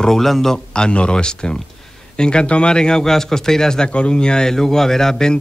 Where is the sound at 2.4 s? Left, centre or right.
Left.